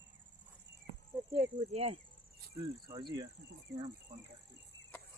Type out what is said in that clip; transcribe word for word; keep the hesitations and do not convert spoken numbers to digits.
તો ઠેઠ સુધી હે. હમ હજી એમ ફોન.